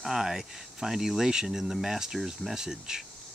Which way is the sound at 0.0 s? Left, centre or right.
Centre.